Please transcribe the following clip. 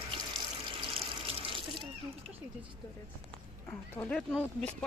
Скажите, не подскажете, где здесь туалет? А, туалет, ну, бесплатно.